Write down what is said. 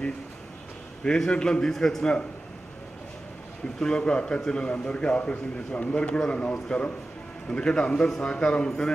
పేషెంట్లను తీసుకొచ్చిన మిత్రులకు, అక్క చెల్లెలందరికీ, ఆపరేషన్ చేసిన అందరికీ కూడా నా నమస్కారం. ఎందుకంటే అందరి సహకారం ఉంటేనే.